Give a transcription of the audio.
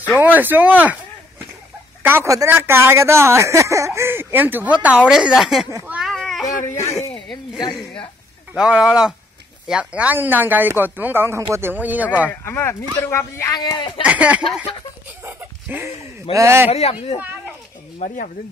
Song, song. Kau khou tana kai ka ta. Em tu bo tau re da. Lau, lau, lau. Ya, ngang nang kai ko, tung kau khang ko te mo ni na ko. Ama, mi taru hap yang e. Mari hap, mari hap.